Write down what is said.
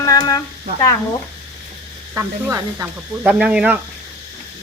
มา มา จ้างลูก ตำซั่วนี่ตำข้าวปุ้น ตำหยังอีกเนาะ?